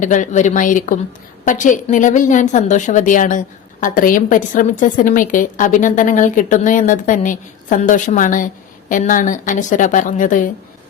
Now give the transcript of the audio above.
വരുമായിരിക്കും. പക്ഷേ നിലവിൽ ഞാൻ സന്തോഷവതിയാണ്. അത്രയും പരിശ്രമിച്ച സിനിമയ്ക്ക് അഭിനന്ദനങ്ങൾ കിട്ടുന്നു എന്നത് തന്നെ സന്തോഷമാണ് എന്നാണ് അനശ്വര പറഞ്ഞത്.